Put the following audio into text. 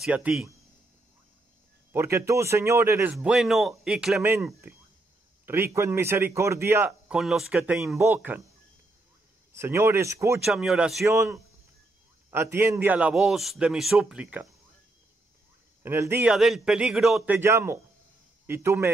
Hacia ti. Porque tú, Señor, eres bueno y clemente, rico en misericordia con los que te invocan. Señor, escucha mi oración, atiende a la voz de mi súplica. En el día del peligro te llamo, y tú me